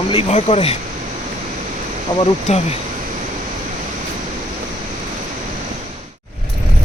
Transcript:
নামলেই ভয় করে, আবার উঠতে হবে।